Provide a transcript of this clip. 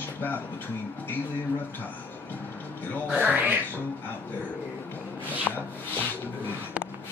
Battle between alien reptiles. It all sounded so out there. But that was just the beginning.